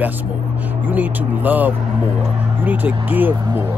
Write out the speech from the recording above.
Invest more. You need to love more. You need to give more.